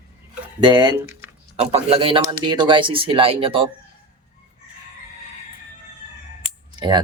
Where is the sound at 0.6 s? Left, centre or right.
Centre.